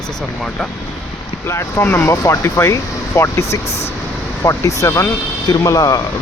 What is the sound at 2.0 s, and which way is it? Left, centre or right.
Speech, left.